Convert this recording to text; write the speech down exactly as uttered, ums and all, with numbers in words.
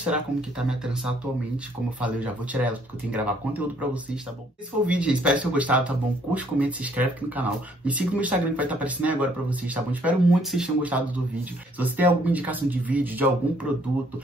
Será como que tá minha trança atualmente? Como eu falei, eu já vou tirar ela porque eu tenho que gravar conteúdo pra vocês, tá bom? Esse foi o vídeo, gente. Espero que tenham gostado, tá bom? Curte, comenta, se inscreve aqui no canal. Me siga no meu Instagram que vai estar aparecendo aí agora pra vocês, tá bom? Espero muito que vocês tenham gostado do vídeo. Se você tem alguma indicação de vídeo, de algum produto,